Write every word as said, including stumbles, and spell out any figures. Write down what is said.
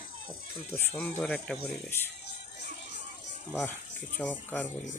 অত্যন্ত সুন্দর একটা পরিবেশ। বাহ, কি চমৎকার পরিবেশ।